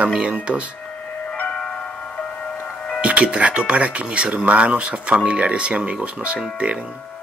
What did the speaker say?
Y que trato para que mis hermanos, familiares y amigos no se enteren.